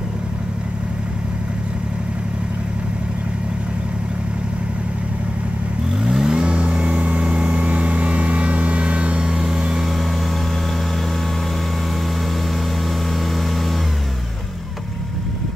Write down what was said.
(no speech)